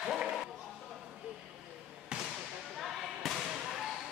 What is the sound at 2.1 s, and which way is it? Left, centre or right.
Basketball bounce, centre.